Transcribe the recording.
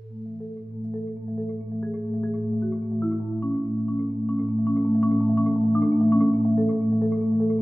(no speech)